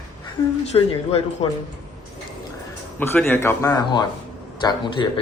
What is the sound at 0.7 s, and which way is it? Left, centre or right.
Speech, centre.